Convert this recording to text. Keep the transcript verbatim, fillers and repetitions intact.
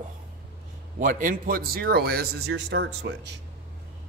What input zero is, is your start switch.